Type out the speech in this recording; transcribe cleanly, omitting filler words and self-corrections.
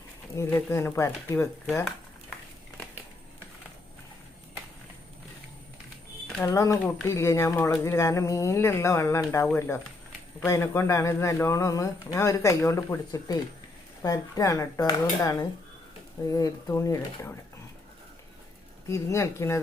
ഇതിലേക്ക് ഇങ്ങനെ പരട്ടി വെക്കുക. വെള്ളമൊന്നും കൂട്ടിയില്ല ഞാൻ മുളകിൽ, കാരണം മീനിലുള്ള വെള്ളം ഉണ്ടാവുമല്ലോ. അപ്പോൾ അതിനെക്കൊണ്ടാണ് ഇത് നല്ലോണം ഒന്ന് ഞാൻ ഒരു കൈ കൊണ്ട് പിടിച്ചിട്ടേ പരട്ടാണ് കേട്ടോ. അതുകൊണ്ടാണ് ഈ തുണി ഇടട്ടോ അവിടെ തിരിഞ്ഞ് കളിക്കണത്.